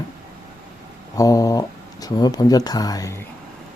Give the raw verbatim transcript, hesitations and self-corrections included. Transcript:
พอสมมติผมจะถ่าย